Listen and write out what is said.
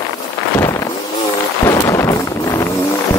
(no speech)